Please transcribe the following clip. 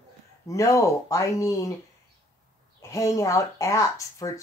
No, I mean Hangout apps for